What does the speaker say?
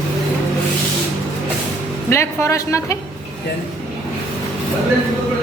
Black forest નથી?